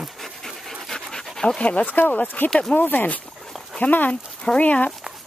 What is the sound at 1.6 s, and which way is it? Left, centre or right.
Speech, left.